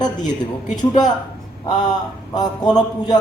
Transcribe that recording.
দিয়ে দেবো। কিছুটা কোনো পূজা।